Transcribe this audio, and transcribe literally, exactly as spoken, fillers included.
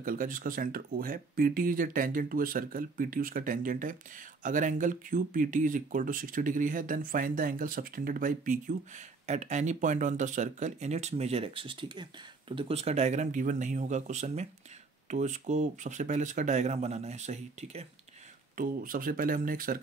Circle का जिसका centre O है। P T is a tangent to a circle, P T उसका tangent है। अगर angle Q P T is equal to sixty degree है, then find the angle subtended by P Q at any point on the circle in its major axis. ठीक है, तो देखो इसका diagram given नहीं होगा क्वेश्चन में, तो इसको सबसे पहले इसका डायग्राम बनाना है सही। ठीक है, तो सबसे पहले हमने एक सर्कल।